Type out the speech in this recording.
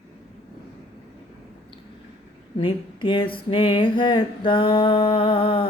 നിത്യസ്നേഹത്താ.